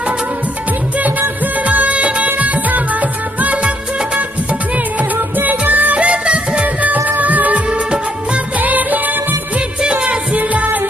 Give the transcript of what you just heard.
एक नखरा मेरा 1.25 लख दा, नेड़े होके यार तकदा। अक्खां तेरियां ने खिच्च ऐसी लाई।